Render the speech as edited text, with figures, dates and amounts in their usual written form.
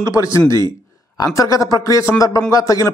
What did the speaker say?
పొందుపరిచింది. అంతర్గత ప్రక్రియ సందర్భంగా తగిన